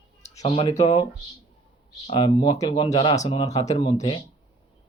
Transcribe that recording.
সম্মানিত মুয়াক্কেলগণ যারা আছেন ওনার হাতের মধ্যে।